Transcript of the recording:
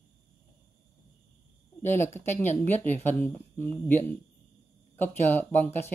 Đây là cái cách nhận biết về phần điện cấp cho băng cassette.